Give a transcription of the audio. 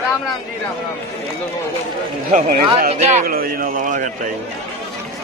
राम राम जी, राम राम। देख लो जी, 9 वाला कट्टा जी।